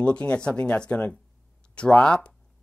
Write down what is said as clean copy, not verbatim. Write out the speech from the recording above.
Looking at something that's going to drop.